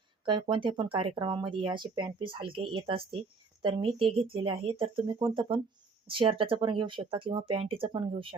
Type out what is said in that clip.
काय कोणत्या पण कार्यक्रमामध्ये असे पॅन्ट पीस हलके येत असते, तर मी ते घेतलेले आहे. तर तुम्ही कोणतं पण शर्टाचं पण घेऊ शकता किंवा पॅन्टीचं पण घेऊ शकता.